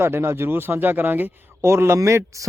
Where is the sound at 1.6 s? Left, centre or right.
Right.